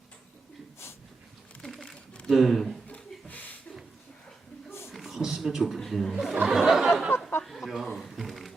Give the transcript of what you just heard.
네. 컸으면 좋겠네요. 그죠?